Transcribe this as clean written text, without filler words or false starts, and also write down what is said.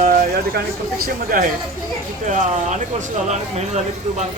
या ठिकाणी प्रतीक्षेमध्ये आहे की ते अनेक वर्ष झालं, अनेक महिने झाले की तो बांधकाम.